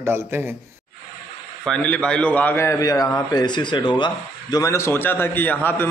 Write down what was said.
डालते हैं। फाइनली भाई लोग आ गए हैं, अभी यहाँ पे एसी सेट होगा। जो मैंने सोचा था कि यहाँ पे।